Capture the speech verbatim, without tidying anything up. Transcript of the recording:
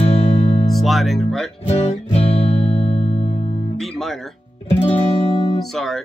Sliding, right? B minor. Sorry.